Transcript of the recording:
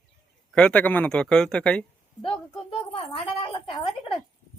कळतं का म्हणा तुला, कळतं काही? दोघं कोण दोघं मला भांडा लागला काय हो तिकडं.